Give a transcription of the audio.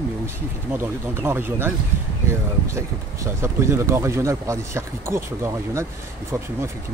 Mais aussi effectivement dans le grand régional. Et vous savez que pour s'approvisionner le grand régional, pour avoir des circuits courts sur le grand régional, il faut absolument effectivement.